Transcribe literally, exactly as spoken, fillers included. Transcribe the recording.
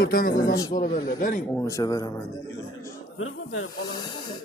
O'rtangizni so'rab berlar. Bering. O'n uchga beraman dedi.